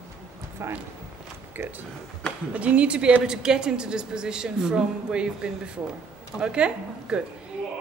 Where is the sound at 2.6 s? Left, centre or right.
Right.